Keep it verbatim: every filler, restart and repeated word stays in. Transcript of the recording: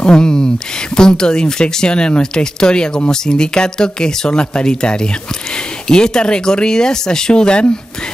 Un punto de inflexión en nuestra historia como sindicato, que son las paritarias. Y estas recorridas ayudan.